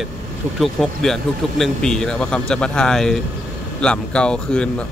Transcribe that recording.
ທຸກໆ 6 ເດືອນ ທຸກໆ 1 ປີນະ ບ່າວຄຳຈະມາຖ່າຍລຳເກົ່າຄືນເນາະ.